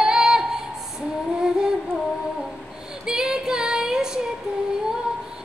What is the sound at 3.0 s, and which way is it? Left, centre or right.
Female singing, centre.